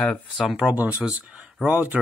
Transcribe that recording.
Have some problems with router.